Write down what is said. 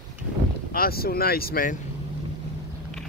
Ah, so nice, man.